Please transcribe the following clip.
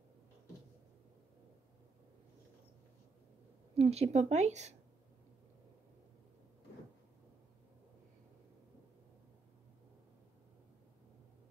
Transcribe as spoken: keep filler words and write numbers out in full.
And she bye-byes.